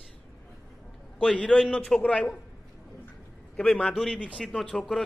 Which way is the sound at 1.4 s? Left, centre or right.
Centre.